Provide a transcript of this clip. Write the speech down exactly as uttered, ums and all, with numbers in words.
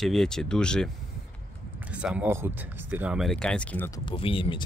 Wiecie, duży samochód w stylu amerykańskim, no to powinien mieć.